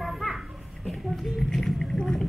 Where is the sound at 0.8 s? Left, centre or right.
Centre.